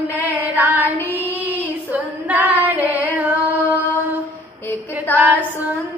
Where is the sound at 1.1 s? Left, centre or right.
Right.